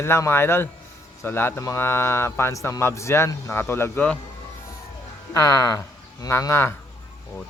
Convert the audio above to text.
Lang mga idol. So lahat ng mga fans ng Mavs dyan, nakatulad ko. Ah, nga nga.